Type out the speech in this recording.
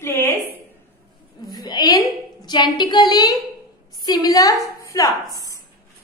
Place in genetically similar flocks.